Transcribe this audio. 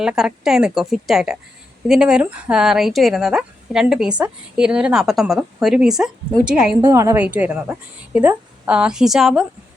കറക്റ്റായി നിൽക്കും, ഫിറ്റായിട്ട്. ഇതിന്റെ വെറും റേറ്റ് വരുന്നത് 2 പീസ് 249-ഉം ഒരു പീസ് 150-ഉമാണ് റേറ്റ് വരുന്നത്. ഇത് ഹിജാബ്.